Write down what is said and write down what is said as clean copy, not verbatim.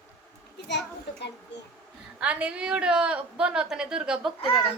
तिचा फोटो काढते. आणि मी व्हिडिओ बनवताना दुर्गा बघते बघा.